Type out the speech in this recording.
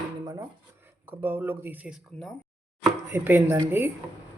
దీన్ని మనం ఒక బౌల్లోకి తీసేసుకుందాం. అయిపోయిందండి.